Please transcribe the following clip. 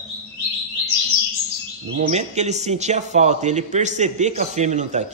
No momento que ele sentir a falta, ele perceber que a fêmea não está aqui,